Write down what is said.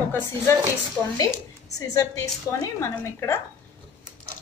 ఒక సిజర్ తీసుకోండి. సిజర్ తీసుకొని మనం ఇక్కడ